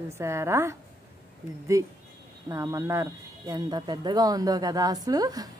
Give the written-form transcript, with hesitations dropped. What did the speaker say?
చూసారా, ఇది నా మందారం ఎంత పెద్దగా ఉందో కదా అసలు.